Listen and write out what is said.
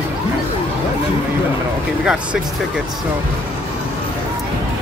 And then maybe in the middle. Okay, we got 6 tickets, so.